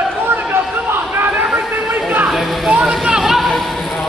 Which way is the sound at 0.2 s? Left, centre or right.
Right.